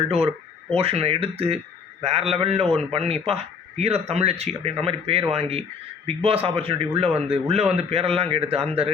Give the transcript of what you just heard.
சொல்லிட்டு ஒரு போர்ஷனை எடுத்து வேறு லெவலில் ஒன்று பண்ணிப்பா வீர தமிழச்சி அப்படின்ற மாதிரி பேர் வாங்கி Bigg Boss opportunity உள்ளே வந்து பேரெல்லாம் கெடுத்து அந்த.